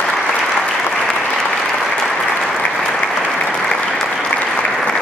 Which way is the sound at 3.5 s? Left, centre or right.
Centre.